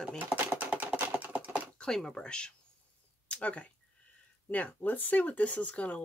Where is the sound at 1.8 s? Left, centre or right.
Centre.